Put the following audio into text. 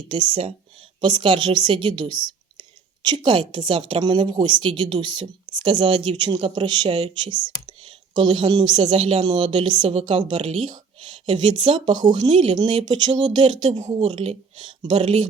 Тися, поскаржився дідусь. Чекайте завтра мене в гості, дідусю, сказала дівчинка, прощаючись. Коли Ганнуся заглянула до лісовика в барліг, від запаху гнилі в неї почало дерти в горлі. Барліг.